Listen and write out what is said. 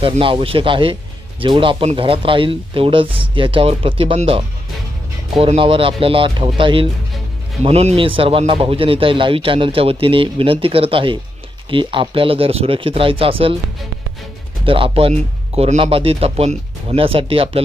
करणं आवश्यक आहे. जेवढं आपण घरात राहील तेवढंच याच्यावर प्रतिबंध कोरोनावर आपल्याला ठेवता येईल. म्हणून मी सर्वांना बहुजन हिताय लाईव्ह चॅनलच्या वतीने विनंती करत आहे की आपल्याला जर सुरक्षित राहायचं असेल तर आपण कोरोनाबाधित आपण होण्यासाठी आपल्याला.